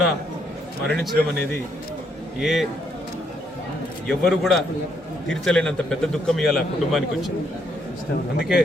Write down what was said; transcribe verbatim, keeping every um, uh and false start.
మరణించడం అనేది ఏ ఎవ్వరు కూడా తీర్చలేనంత పెద్ద దుఃఖం ఇవాళ కుటుంబానికి వచ్చింది. అందుకే.